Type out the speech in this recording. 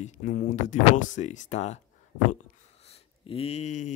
no mundo de vocês, tá? E.